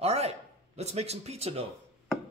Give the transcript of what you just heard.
All right, let's make some pizza dough.